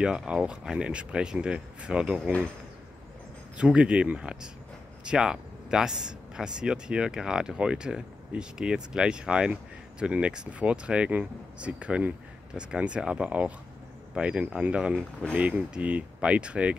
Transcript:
Auch eine entsprechende Förderung zugegeben hat. Tja, das passiert hier gerade heute. Ich gehe jetzt gleich rein zu den nächsten Vorträgen. Sie können das Ganze aber auch bei den anderen Kollegen die Beiträge